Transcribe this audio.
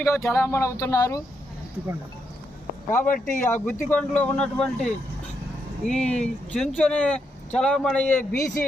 చలామణి అవుతున్నారు. కాబట్టి ఆ గుత్తికొండలో ఉన్నటువంటి ఈ చెంచునే చలామణయ్యే బీసీ